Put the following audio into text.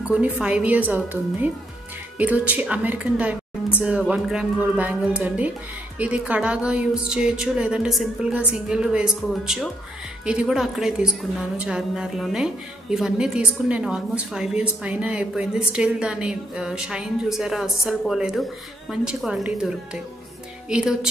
కొని 5 years అవుతుంది. ఇది వచ్చి American diamonds 1 gram gold bangles అండి. ఇది కడాగా యూజ్ చేయొచ్చు, లేదంటే సింపుల్గా సింగిల్ వేసుకోవచ్చు. ఇది కూడా అక్కడే తీసుకున్నాను చార్మినార్లోనే. ఇవన్నీ తీసుకుని నేను ఆల్మోస్ట్ 5 years పైన అయిపోయింది. స్టిల్ దాని షైన్ చూసారా, అస్సలు పోలేదు. మంచి క్వాలిటీ దొరుకుతాయి. ఇది వచ్చి